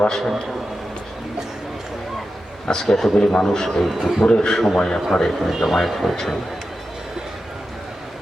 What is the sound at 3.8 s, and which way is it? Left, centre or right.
Speech, centre.